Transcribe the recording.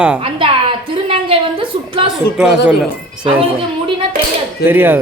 அந்த திருநங்கை வந்து சுட்லா சுட்லா சொல்லும். சரி. அவங்களுக்கு முடினா தெரியாது. தெரியாது.